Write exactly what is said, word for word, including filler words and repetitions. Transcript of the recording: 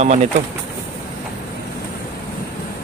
Naman ito.